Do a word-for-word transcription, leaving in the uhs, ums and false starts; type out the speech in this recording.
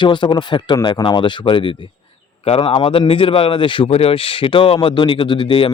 বস্তা কোনো ফ্যাক্টর না এখন আমাদের সুপারি দিতে, কারণ আমাদের নিজের বাগানে যে সুপারি হয় সেটাও আমার দৈনিকে যদি দিই আমি।